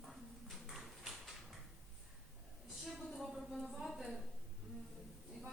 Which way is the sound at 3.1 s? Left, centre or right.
Centre.